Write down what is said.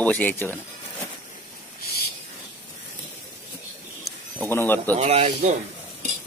বসে যাচ্ছে ওখানে, ওখানে গর্ত একদম।